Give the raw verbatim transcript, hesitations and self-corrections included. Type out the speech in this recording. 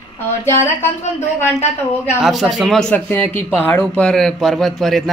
और ज्यादा कम से कम दो घंटा तो हो गया। आप सब समझ सकते हैं कि पहाड़ों पर, पर्वत पर इतना।